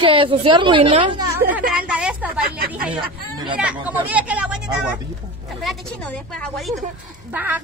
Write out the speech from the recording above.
Que eso se arruina. Una esmeralda de esta, va, y le dije yo, mira, como vi que la Wendy estaba... Espérate, chino, después aguadito. Va.